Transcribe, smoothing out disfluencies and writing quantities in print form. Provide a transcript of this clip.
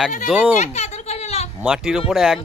একদম মাটির ওপরে।